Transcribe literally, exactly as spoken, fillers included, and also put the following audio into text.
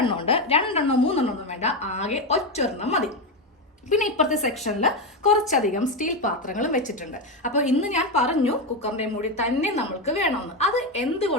ഉണ്ട്. രണ്ടെണ്ണോ മൂന്നെണ്ണോ ഒന്നും വേണ്ട, ആകെ ഒറ്റൊരെണ്ണം മതി. പിന്നെ ഇപ്പുറത്തെ സെക്ഷനിൽ കുറച്ചധികം സ്റ്റീൽ പാത്രങ്ങളും വെച്ചിട്ടുണ്ട്. അപ്പോൾ ഇന്ന് ഞാൻ പറഞ്ഞു കുക്കറിന്റെ മൂടി തന്നെ നമ്മൾക്ക് വേണമെന്ന്. അത് എന്തുകൊണ്ട്?